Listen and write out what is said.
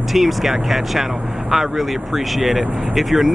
Team Skat Kat channel. I really appreciate it. If you're